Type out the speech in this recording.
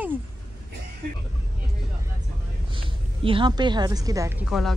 यहाँ पे हर उसकी डैड की कॉल आ।